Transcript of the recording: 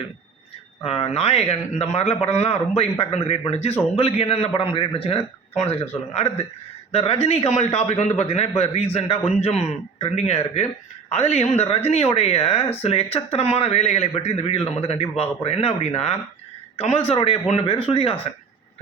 நாயகன், இந்த மாதிரிலாம் படம்லாம் ரொம்ப இம்பாக்ட் வந்து கிரியேட் பண்ணுச்சு. ஸோ உங்களுக்கு என்னென்ன படம் கிரியேட் பண்ணுச்சுங்க கமெண்ட் செக்ஷன் சொல்லுங்கள். அடுத்து இந்த ரஜினி கமல் டாபிக் வந்து பார்த்தீங்கன்னா இப்போ ரீசெண்டாக கொஞ்சம் ட்ரெண்டிங்காக இருக்குது. அதுலேயும் இந்த ரஜினியோடைய சில எச்சத்தனமான வேலைகளை பற்றி இந்த வீடியோவில் நம்ம வந்து கண்டிப்பாக பார்க்க போகிறோம். என்ன அப்படின்னா, கமல் சாருடைய பொண்ணு பேர் ஸ்ருதிஹாசன்.